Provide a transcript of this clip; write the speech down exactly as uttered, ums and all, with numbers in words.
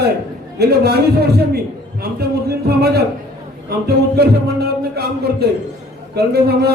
आहे. गेले बावीस वर्ष मी आमच्या मुस्लिम समाजात, आमच्या उत्कर्ष मंडळात काम करतोय. कलंडे समाज.